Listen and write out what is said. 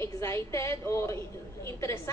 Excited o interesado.